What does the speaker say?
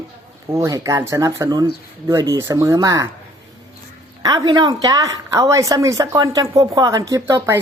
ผู้ให้การสนับสนุนด้วยดีเสมอมา เอาพี่น้องจ๋า เอาไว้ส่ำนี้ซะก่อน จั่งพบพ้อกันคลิปต่อไป